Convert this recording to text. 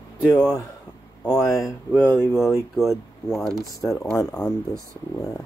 There are really, really good ones that aren't on this list.